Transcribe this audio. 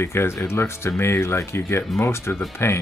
Because it looks to me like you get most of the paint.